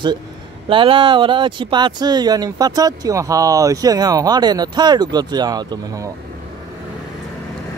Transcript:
是来了，我的278次园林发车，请好线看花莲的太鲁阁这样，准备通过。